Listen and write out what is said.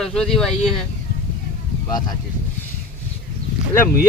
વર્ષોથી વાઈએ છે. વાત સાચી છે. એટલે.